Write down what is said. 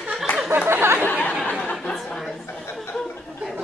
That's fine.